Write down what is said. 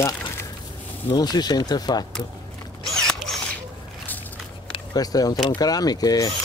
Non si sente affatto. Questo è un troncarami che